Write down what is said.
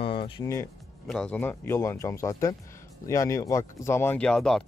Şimdi birazdan da yollanacağım zaten. Yani bak, zaman geldi artık.